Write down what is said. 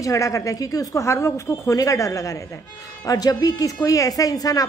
झगड़ा करता है, क्योंकि उसको हर वक्त उसको खोने का डर लगा रहता है। और जब भी कोई ऐसा इंसान।